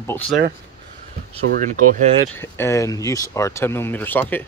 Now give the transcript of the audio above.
Bolts there. So we're gonna go ahead and use our 10 millimeter socket.